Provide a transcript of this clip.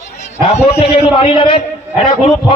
হ্যাঁ, প্রত্যেকে একটু দাঁড়িয়ে যাবেন, একটা গ্রুপ।